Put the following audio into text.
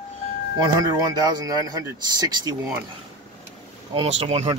101,961. Almost a 100.